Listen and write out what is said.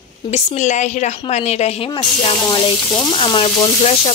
বিসমিল্লাহির রহমানির রহিম। আসসালামু আলাইকুম। আমার বন্ধুরা।